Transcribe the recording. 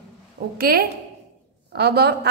Okay, अब।